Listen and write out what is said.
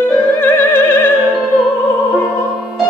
(no speech)